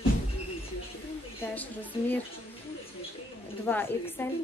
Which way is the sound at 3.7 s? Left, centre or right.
Centre.